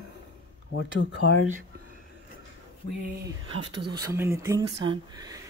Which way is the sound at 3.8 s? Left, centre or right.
Centre.